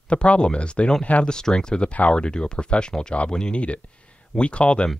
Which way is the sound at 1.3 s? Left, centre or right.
Centre.